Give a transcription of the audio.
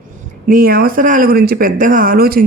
నీ అవసరాల గురించి పెద్దగా ఆలోచించ.